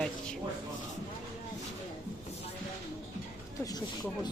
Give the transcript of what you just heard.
Хтось щось когось.